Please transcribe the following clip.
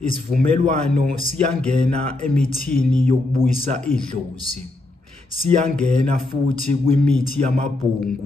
Isivumelwano siyangena emithini yokubuyisa idlozi. Siyangena futhi kwimithi yamabhungu.